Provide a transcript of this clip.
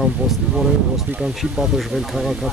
Որևէ ոստիկան չի պատժվել քաղաքացի։